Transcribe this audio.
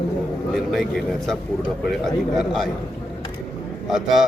निर्णय घेण्याचा पूर्णपणे अधिकार आहे. आता.